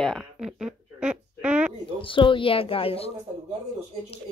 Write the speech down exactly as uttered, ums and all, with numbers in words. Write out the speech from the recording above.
Yeah. So yeah, guys.